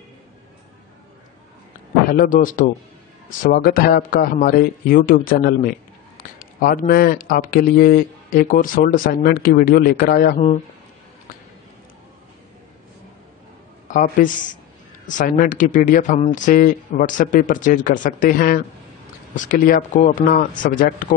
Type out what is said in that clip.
Hello दोस्तों, स्वागत है आपका हमारे YouTube channel में। आज मैं आपके लिए एक और सोल्ड असाइनमेंट की वीडियो लेकर आया हूं। आप इस असाइनमेंट की PDF हमसे व्हाट्सएप पे परचेज कर सकते हैं। उसके लिए आपको अपना सब्जेक्ट को।